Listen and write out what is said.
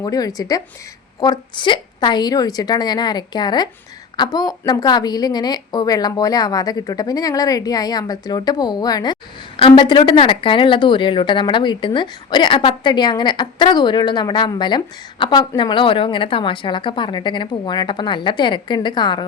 കൂടി ഒഴിച്ചിട്ട് കുറച്ച് തൈര് ഒഴിച്ചിട്ടാണ് ഞാൻ അരയ്ക്കാറ്. അപ്പോൾ നമുക്ക് അവിയൽ ഇങ്ങനെ വെള്ളം പോലെ ആവാതെ കിട്ടും കേട്ടോ. പിന്നെ ഞങ്ങൾ റെഡിയായി അമ്പലത്തിലോട്ട് പോവുകയാണ്. അമ്പലത്തിലോട്ട് നടക്കാനുള്ള ദൂരമേ ഉള്ളൂ കേട്ടോ. നമ്മുടെ വീട്ടിൽ നിന്ന് ഒരു 10 അടി അങ്ങനെ അത്ര ദൂരമുള്ളൂ നമ്മുടെ അമ്പലം. അപ്പോൾ നമ്മൾ ഓരോ ഇങ്ങനെ തമാശകളൊക്കെ പറഞ്ഞിട്ട് ഇങ്ങനെ പോവാണ് കേട്ടോ. അപ്പോൾ നല്ല തിരക്കുണ്ട്. കാറുകൾ.